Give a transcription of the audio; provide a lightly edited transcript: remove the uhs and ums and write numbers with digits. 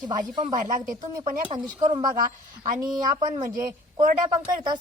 भाजी पण भारी लागते. तुम्ही पण एखाद दिवशी करून बघा. आणि आपण म्हणजे कोरड्या पण करीत असतो.